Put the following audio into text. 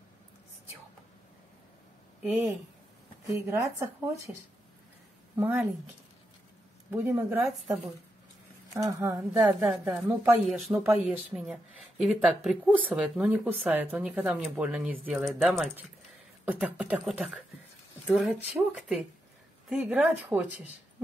Степ. Эй, ты играться хочешь? Маленький. Будем играть с тобой? Ага, да. Ну поешь, ну поешь меня. И ведь так прикусывает, но не кусает. Он никогда мне больно не сделает, да, мальчик? Вот так, вот так, вот так. Дурачок ты. Ты играть хочешь?